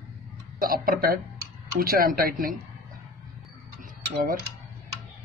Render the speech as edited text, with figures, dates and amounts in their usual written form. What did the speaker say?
The upper pad which I am tightening over.